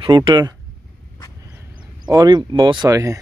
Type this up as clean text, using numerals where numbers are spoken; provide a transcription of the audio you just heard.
फ्रूटर और भी बहुत सारे हैं।